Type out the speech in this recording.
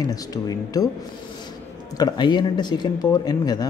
Minus 2 into ఇక్కడ IN అంటే secant power ఎన్ కదా.